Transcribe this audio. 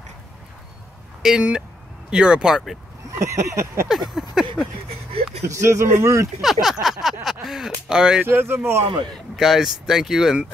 In your apartment. Sheza Mahmood. All right. Sheza Mohammed. Guys, thank you, and